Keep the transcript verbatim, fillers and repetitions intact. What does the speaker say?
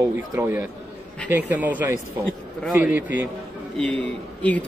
Ich troje. Piękne małżeństwo. Troje. Filip i I ich.